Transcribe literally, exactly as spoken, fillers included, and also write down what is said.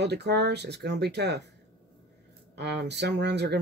The cars, it's gonna be tough. Um, some runs are gonna